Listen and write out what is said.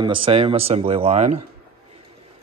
The same assembly line.